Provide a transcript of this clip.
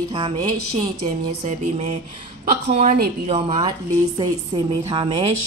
ထားမယ်။ရှင်းကျဲမြင့်ဆွဲပေးမယ်။ပခုံးကနေပြီးတော့မှလေးစိတ်ဆင်ပေးထားမယ်။